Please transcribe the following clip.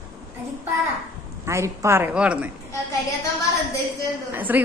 അരിപ്പാറ. അരിപ്പാറ പോർന്ന്. കരിയാത്തമ്പാറ ഉദ്ദേശിച്ചത്. ശ്രീ.